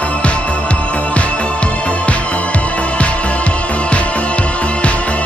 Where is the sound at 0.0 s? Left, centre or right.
Left.